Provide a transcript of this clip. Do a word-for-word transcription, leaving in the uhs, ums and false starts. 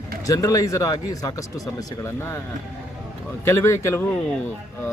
ಜನರಲೈಸರ್ ಆಗಿ ಸಾಕಷ್ಟು ಸಮಸ್ಯೆಗಳನ್ನು ಕೆಲವೇ ಕೆಲವು.